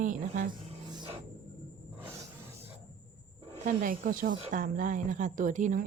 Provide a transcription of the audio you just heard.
นะคะ ท่านใดก็ชอบตามได้นะคะ ตัวที่น้อง